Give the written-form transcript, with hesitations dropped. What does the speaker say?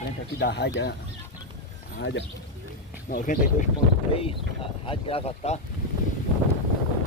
Frente aqui da rádio 92.3, a Rádio Gravatá.